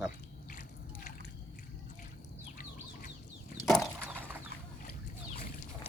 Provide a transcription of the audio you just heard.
ครับ